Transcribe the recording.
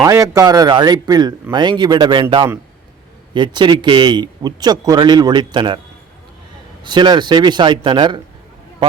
மாயக்காரர் அழைப்பில் மயங்கிவிட வேண்டாம். எச்சரிக்கையை உச்சக்குரலில் ஒலித்தனர். சிலர் செவிசாய்த்தனர்.